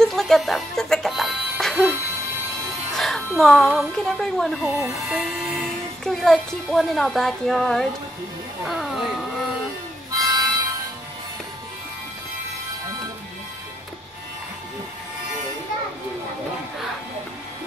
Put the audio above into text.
Just look at them. Just look at them. Mom, can I bring one home, please? Can we like keep one in our backyard? Aww.